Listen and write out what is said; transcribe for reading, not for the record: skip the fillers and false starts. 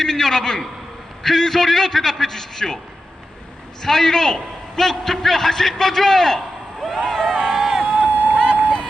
시민 여러분, 큰 소리로 대답해 주십시오. 4.15 꼭 투표하실 거죠?